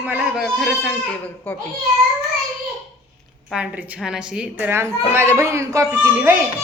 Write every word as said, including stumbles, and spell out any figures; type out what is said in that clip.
मला हे बघा, खरं सांगते बघा, कॉपी पांढरी छान अशी. तर आम माझ्या बहिणीने कॉपी केली होय.